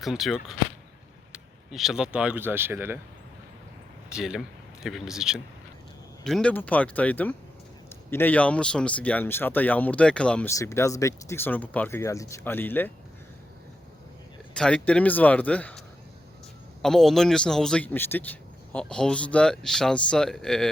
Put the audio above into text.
Sıkıntı yok. İnşallah daha güzel şeylere diyelim hepimiz için. Dün de bu parktaydım. Yine yağmur sonrası gelmiş. Hatta yağmurda yakalanmıştık. Biraz bekledik, sonra bu parka geldik Ali ile. Terliklerimiz vardı. Ama ondan öncesinde havuza gitmiştik. Havuzu da şansa.